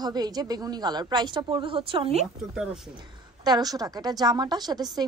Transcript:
হবে এই যে বেগুনি কালার, প্রাইসটা পড়বে হচ্ছে অনলি মাত্র 1300। 1300 টাকা। এটা জামাটার সাথে সেম।